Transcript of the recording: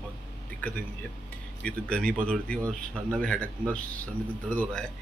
बहुत दिक्कत हुई मुझे, ये तो गर्मी बहुत हो रही थी और सर में भी हेडेक, मतलब सर में तो दर्द हो रहा है।